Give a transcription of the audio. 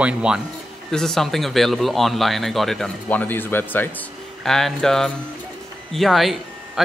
This is something available online. I got it on one of these websites. And yeah, I